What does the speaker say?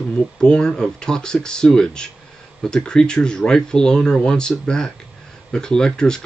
born of toxic sewage, but the creature's rightful owner wants it back. The collectors